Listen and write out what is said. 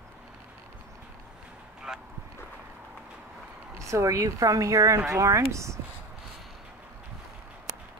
So are you from here in Florence?